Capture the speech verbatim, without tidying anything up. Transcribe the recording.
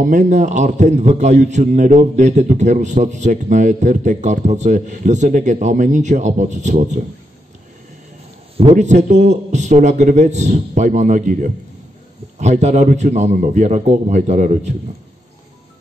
Ամենը արդեն վկայություններով, դե եթե դուք հեռուստացույց եք նայել, թերթ եք կարդացել, լսել եք, այդ ամեն ինչը ապացուցված է։ Որից հետո ստորագրվեց պայմանագիրը, հայտարարություն անունով, եռակողմ հայտարարությունը։